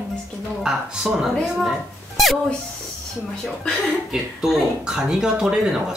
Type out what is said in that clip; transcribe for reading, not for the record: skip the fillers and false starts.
んですけど。あ、そうなんですね。これはどうしましょう。カニが取れるのが。